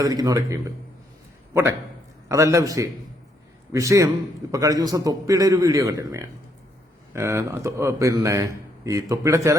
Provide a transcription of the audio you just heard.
ചെയ്യാതിരിക്കുന്നവരൊക്കെയുണ്ട്. പോട്ടെ, അതല്ല വിഷയം. ഇപ്പൊ കഴിഞ്ഞ ദിവസം തൊപ്പിയുടെ ഒരു വീഡിയോ കണ്ടിരുന്നു ഞാൻ. പിന്നെ ഈ തൊപ്പിയുടെ ചില